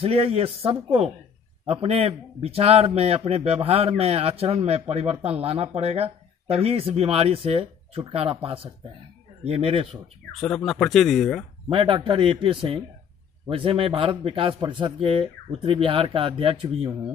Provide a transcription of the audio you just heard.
इसलिए ये सबको अपने विचार में, अपने व्यवहार में, आचरण में परिवर्तन लाना पड़ेगा, तभी इस बीमारी से छुटकारा पा सकते हैं। ये मेरे सोच में। सर अपना परिचय दीजिएगा। मैं डॉक्टर AP Singh, वैसे मैं भारत विकास परिषद के उत्तरी बिहार का अध्यक्ष भी हूँ।